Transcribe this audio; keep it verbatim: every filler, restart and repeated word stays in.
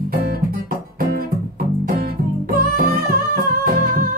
Whoa.